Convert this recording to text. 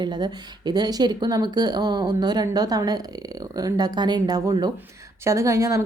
ഉള്ളത്. ഇത് ശരിക്കും നമുക്ക് ഒന്നോ രണ്ടോ തവണ ഉണ്ടാക്കാനേ ഉണ്ടാവുള്ളൂ. പക്ഷെ അത് കഴിഞ്ഞാൽ നമുക്ക്.